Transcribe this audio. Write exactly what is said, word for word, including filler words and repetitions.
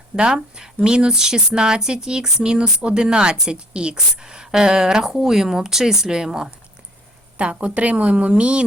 Да? Мінус шістнадцять ікс, мінус одинадцять ікс. Е, рахуємо, обчислюємо. Так, отримуємо мінус.